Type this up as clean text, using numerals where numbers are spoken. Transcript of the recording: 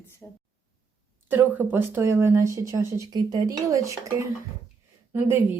Трохи постояли наші чашечки й тарілочки. Ну, дивіться.